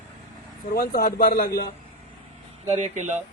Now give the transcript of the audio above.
सर्वांचा हातभार लागला, कार्य केलं.